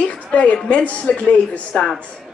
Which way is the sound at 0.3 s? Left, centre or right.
Left.